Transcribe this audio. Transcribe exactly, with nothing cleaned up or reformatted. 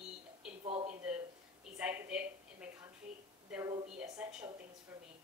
Involved in the executive in my country, there will be essential things for me.